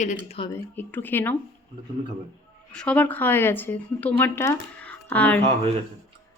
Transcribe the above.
ফেলে দিতে হবে, একটু খেয়ে নাও। ওটা তুমি খাবে। সবার খাওয়া হয়ে গেছে, তোমারটা আর খাওয়া হয়ে গেছে।